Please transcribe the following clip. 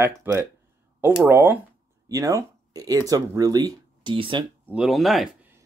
But overall, you know, it's a really decent little knife.